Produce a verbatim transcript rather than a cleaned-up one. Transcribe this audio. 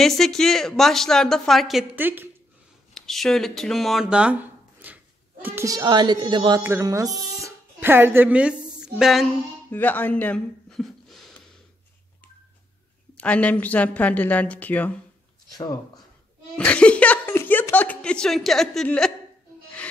Neyse ki başlarda fark ettik. Şöyle tülüm orada. Dikiş alet edevatlarımız. Perdemiz, ben ve annem. Annem güzel perdeler dikiyor. Çok. Ya niye dalga geçiyorsun kendinle?